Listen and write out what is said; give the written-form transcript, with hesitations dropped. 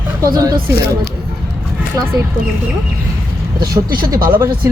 পর্যন্ত ছিল আমাদের, ক্লাস 8 পর্যন্ত না? আচ্ছা, সত্যি সত্যি ভালোবাসা ছিল?